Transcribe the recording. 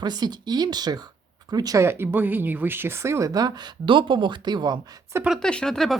Просіть інших, включая і богиню, і вищі сили, да, допомогти вам. Це про те, що не треба.